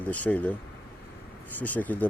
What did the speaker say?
Şöyle şu şekilde.